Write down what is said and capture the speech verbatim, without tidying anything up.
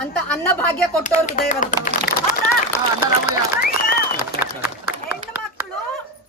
ಅಂತ ಅನ್ನ ಭಾಗ್ಯ ಕೊಟ್ಟವ್ರು ಹೃದಯವಂತರು, ಹೌದಾ? ಹೆಣ್ಣು ಮಕ್ಕಳು.